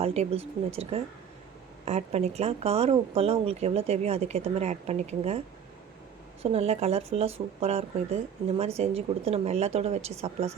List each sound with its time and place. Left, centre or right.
0.0 s speech: right
6.4 s speech: right